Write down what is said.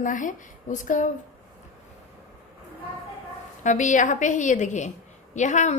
है उसका। अभी यहाँ पे है, ये देखिए, यहाँ।